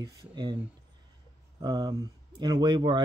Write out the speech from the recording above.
And in a way where I